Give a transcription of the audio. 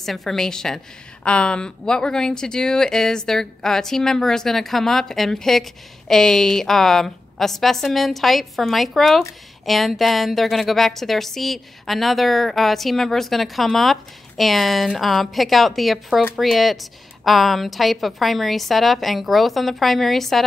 Information. What we're going to do is their team member is going to come up and pick a specimen type for micro, and then they're going to go back to their seat. Another team member is going to come up and pick out the appropriate type of primary setup and growth on the primary setup.